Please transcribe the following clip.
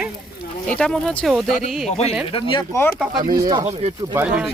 এটা মনে হচ্ছে ওদেরই এখানে। এটা নিয়ে কর, তাড়াতাড়ি। আমি আজকে একটু বাইরে।